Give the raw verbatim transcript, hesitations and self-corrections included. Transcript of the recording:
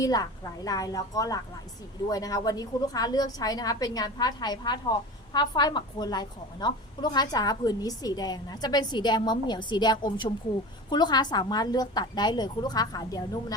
หลากหลายลายแล้วก็หลากหลายสีด้วยนะคะ วันนี้คุณลูกค้าเลือกใช้นะคะ เป็นงานผ้าไทยผ้าทอผ้าฝ้ายหมักโคนลายขอเนาะคุณลูกค้าจ๋าผืนนี้สีแดงนะ จะเป็นสีแดงมะเหมี่ยวสีแดงอมชมพู คุณลูกค้าสามารถเลือกตัดได้เลยคุณลูกค้าขาเดี๋ยวนุ่มนะ